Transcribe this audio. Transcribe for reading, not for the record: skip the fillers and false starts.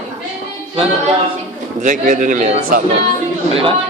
Ver. Direkt veririm yani, satmam. Ver.